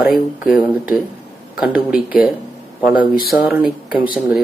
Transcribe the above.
மறைவுக்கு வந்துட்டு கண்டுபிடிக்க பல விசாரணை கமிஷன்களை.